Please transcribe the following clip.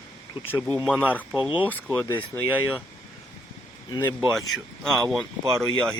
Тут ще був монарх Павловського десь, але я його не бачу. А, вон пару ягід.